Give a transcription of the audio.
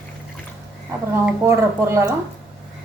அப்புறம் நம்ம போடுற பொருளெல்லாம்.